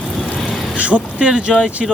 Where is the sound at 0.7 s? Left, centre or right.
Right.